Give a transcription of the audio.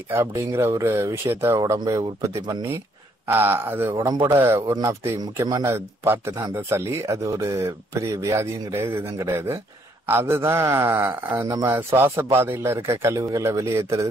அப்படிங்கிற ஒரு விஷயத்த உடம்பை உற்பத்தி பண்ணி, அது உடம்போட one of the முக்கியமான பார்ட்டு தான் அந்த சளி. அது ஒரு பெரிய வியாதியும் கிடையாது, எதுவும் கிடையாது. அதுதான் நம்ம சுவாச பாதையில் இருக்க கழிவுகளை வெளியேற்றுறது.